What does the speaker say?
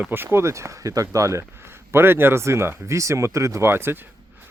Пошкодить і так далі. Передня резина 8,320.